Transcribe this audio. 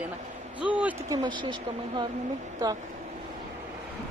З ось такими шишками гарними. Так.